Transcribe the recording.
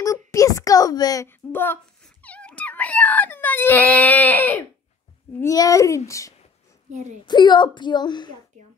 Był pieskowy, bo... Nie! Nie rycz. Nie rycz. Pio, pio. Pio, pio.